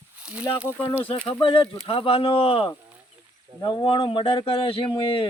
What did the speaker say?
ઇલાકો કનો છે ખબર છે? જુઠાબાનો 99 મર્ડર કરે છે મુએ.